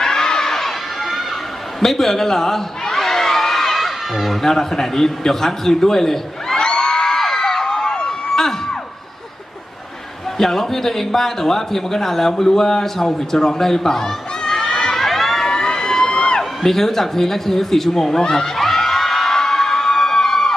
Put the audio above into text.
ไม่เบื่อกันเหรอ โอ้น่ารักขนาดนี้เดี๋ยวค้างคืนด้วยเลย อ่ะ อยากร้องเพลงตัวเองบ้างแต่ว่าเพลงมันก็นานแล้วไม่รู้ว่าชาวหัวหินจะร้องได้หรือเปล่า มีใครรู้จักเพลงรักเธอ4 ชั่วโมงบ้างครับ